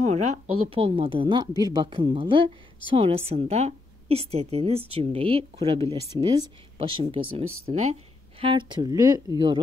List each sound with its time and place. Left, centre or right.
0.0 s a woman's voice: right